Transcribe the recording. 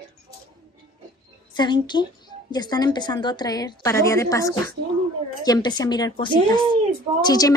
¿Saben qué? Ya están empezando a traer para Día de Pascua. Ya empecé a mirar cositas. TJ.